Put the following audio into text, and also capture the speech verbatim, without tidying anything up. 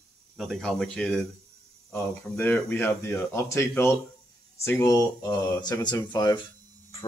Nothing complicated. Uh, from there, we have the uh, uptake belt, single uh, seven seven five.